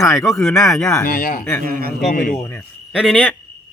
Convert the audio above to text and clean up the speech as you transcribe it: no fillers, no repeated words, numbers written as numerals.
ถ่ายก็คือหน้าย่า หน้าย่า เนี่ยหันกล้องไปดูเนี่ยแล้วทีนี้